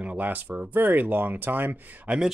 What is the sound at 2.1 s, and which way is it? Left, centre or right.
Speech, right.